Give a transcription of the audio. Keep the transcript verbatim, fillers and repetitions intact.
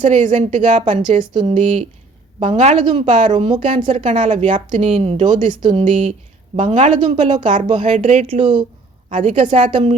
ఏజెంట్గా పనిచేస్తుంది. బంగాళదుంప రొమ్ము క్యాన్సర్ కణాల వ్యాప్తిని నిరోధిస్తుంది. బంగాళదుంపలో కార్బోహైడ్రేట్లు అధిక శాతంలో.